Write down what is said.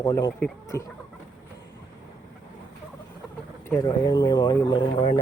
Ko lang 50. Pero ayan, may mga yung mga.